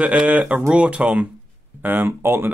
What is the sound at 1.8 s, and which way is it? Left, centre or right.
Speech, right.